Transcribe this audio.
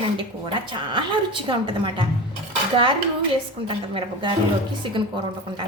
అంటే కూర చాలా రుచిగా ఉంటుంది అన్నమాట. గారెలు వేసుకుంటాం కదా మిరప గారెలోకి చికెన్ కూర వండుకుంటాం.